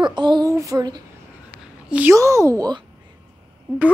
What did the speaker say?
All over. Yo! Bro.